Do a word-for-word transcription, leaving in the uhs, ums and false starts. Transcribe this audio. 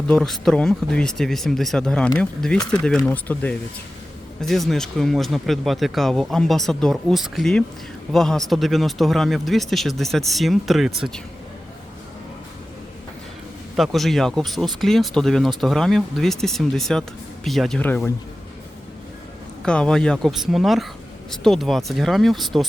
Дор Стронг двісті вісімдесят грамів двісті дев'яносто дев'ять. Зі знижкою можна придбати каву Амбасадор у склі, вага сто дев'яносто грамів двісті шістдесят сім тридцять. Також Якобс у склі сто дев'яносто грамів двісті сімдесят п'ять гривень. Кава Якобс Монарх сто двадцять грамів сто.